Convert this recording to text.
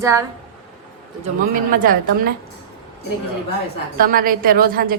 મજા આવે તો જો મમ્મીને મજા આવે, તમને? ખીચડી ભાવે શાક. તમારે રીતે રોજ સાંજે.